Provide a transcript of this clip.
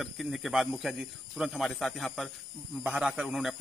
करने के बाद मुखिया जी तुरंत हमारे साथ यहाँ पर बाहर आकर उन्होंने।